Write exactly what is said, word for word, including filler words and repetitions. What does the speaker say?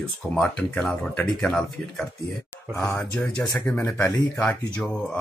उसको Marton canal और टडी canal feed करती है। जो जैसा कि मैंने पहले ही कहा कि जो।